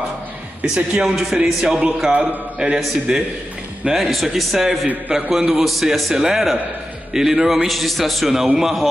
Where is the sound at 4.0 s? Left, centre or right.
Centre.